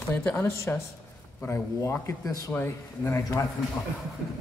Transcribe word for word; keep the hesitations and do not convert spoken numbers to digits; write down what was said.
Plant it on his chest, but I walk it this way, and then I drive him up.